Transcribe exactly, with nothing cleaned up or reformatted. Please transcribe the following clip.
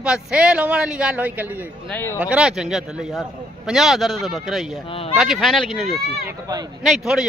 बस सेल होने वाली गल होई कली। नहीं। बकरा चंगा थल्ले यार, पंजाह हज़ार का बकरा ही है। बाकी फाइनल किन्ने दी होसी? एक पाई। नहीं, थोड़ी।